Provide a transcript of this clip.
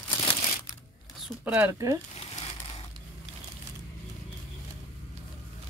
சூப்பராக இருக்குது.